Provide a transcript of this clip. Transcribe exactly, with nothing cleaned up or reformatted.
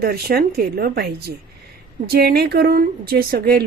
दर्शन केलं पाहिजे, जेणेकरून जे सगळे.